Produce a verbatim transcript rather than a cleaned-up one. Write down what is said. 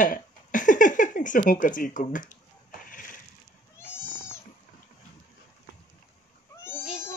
Sumukat si Ikog. Hindi ko.